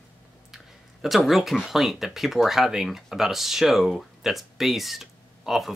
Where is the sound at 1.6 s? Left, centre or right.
Centre.